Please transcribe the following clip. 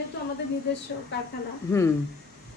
যেহেতু আমাদের নিজস্ব কারখানা। হুম।